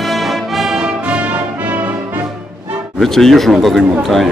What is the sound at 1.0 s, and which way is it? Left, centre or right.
Brass instrument, right.